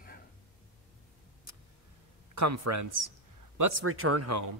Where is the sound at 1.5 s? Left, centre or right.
Right.